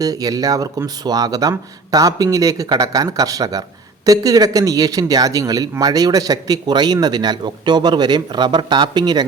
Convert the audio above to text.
എല്ലാവർക്കും സ്വാഗതം. ടാപ്പിങ്ങിലേക്ക് കടക്കാൻ കർഷകർ. തെക്ക് കിഴക്കൻ ഏഷ്യൻ രാജ്യങ്ങളിൽ മഴയുടെ ശക്തി കുറയുന്നതിനാൽ ഒക്ടോബർ വരെ റബ്ബർ ടാപ്പിംഗ്.